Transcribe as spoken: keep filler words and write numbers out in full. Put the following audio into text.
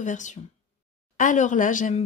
Version. Alors là, j'aime.